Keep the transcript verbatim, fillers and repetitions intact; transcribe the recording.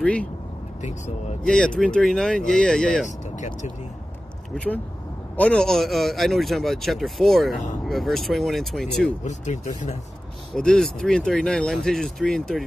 Three? I think so. Uh, yeah, yeah, three and thirty-nine. Yeah, yeah, yeah, yeah. The captivity. Which one? Oh no, uh, uh, I know what you're talking about. Chapter four, uh-huh. uh, verse twenty-one and twenty-two. Yeah. What is three and thirty-nine? Well, this is three and thirty-nine. Lamentations three and thirty.